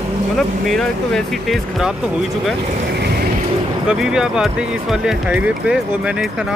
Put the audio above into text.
मतलब मेरा एक तो वैसे ही टेस्ट ख़राब तो हो ही चुका है। कभी भी आप आते हैं इस वाले हाईवे पे, और मैंने इसका नाम।